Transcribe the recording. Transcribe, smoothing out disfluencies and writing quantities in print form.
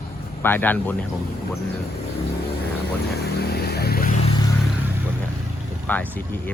ป้ายด้านบนเนี่ยครับผมบน นะฮะบนเนี้ยใส่บนเนี้ย บนเนี้ยเป็นป้าย CPF.